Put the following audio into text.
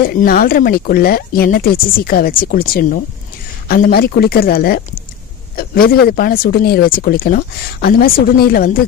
4:30 மணிக்குள்ளே எண்ணெய் தேய்ச்சி சீக்கா வச்சு குளிச்சிடணும். அந்த மாதிரி குளிக்கிறதால வெது வெதுப்பான சுடுநீர் வச்சு குளிக்கணும். அந்த மாதிரி சுடுநீரில் வந்து